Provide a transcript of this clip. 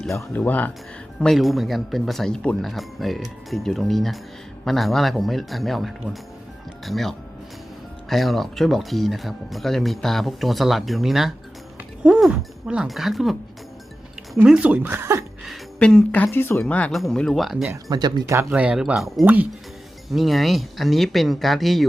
เหรอหรือว่าไม่รู้เหมือนกันเป็นภาษาญี่ปุ่นนะครับเออติดอยู่ตรงนี้นะ มันอ่านว่าอะไรผมไม่อ่านไม่ออกนะทุกคน อ่านไม่ออก ใครเอาหรอกช่วยบอกทีนะครับผมแล้วก็จะมีตาพวกโจรสลัดอยู่ตรงนี้นะ ฮู้ว่าหลังการ์ดคือแบบ ไม่สวยมาก เป็นการ์ดที่สวยมากแล้วผมไม่รู้ว่าอันเนี้ยมันจะมีการ์ด rare หรือเปล่า อุ้ย นี่ไง อันนี้เป็นการ์ดที่อยู่